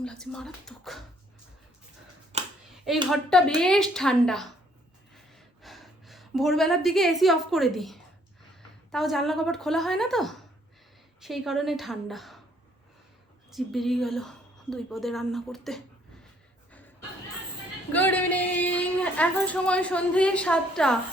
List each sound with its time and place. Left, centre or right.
0.0 s a woman's voice: centre
2.3 s finger snapping: centre
3.1 s a woman's voice: centre
5.1 s gasp: centre
8.9 s a woman's voice: centre
13.5 s a woman's voice: centre
17.9 s a woman's voice: centre